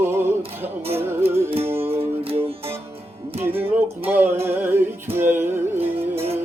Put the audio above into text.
Unutamıyorum bir lokma ekmeği.